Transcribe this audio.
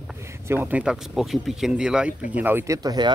Seu Antônio tá com os porquinhos pequenos de lá e pedindo a R$ 80.